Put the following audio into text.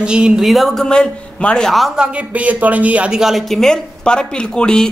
இன்று இரவுக்கு மேல் மழை ஆங்காங்கே பெய்ய தொடங்கி அதிகாலைக்கு மேல் பரப்பில் கூடி.